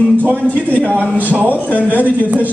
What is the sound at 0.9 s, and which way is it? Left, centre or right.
Speech, left.